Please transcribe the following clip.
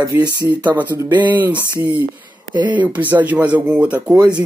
Ver se estava tudo bem, se eu precisava de mais alguma outra coisa.